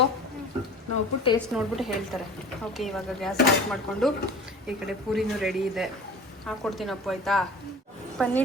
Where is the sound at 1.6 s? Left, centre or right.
Centre.